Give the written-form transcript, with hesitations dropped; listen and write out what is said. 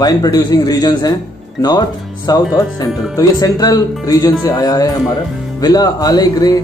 Wine producing regions हैं, north, south और central. तो ये सेंट्रल रीजन से आया है हमारा विला आलेग्रे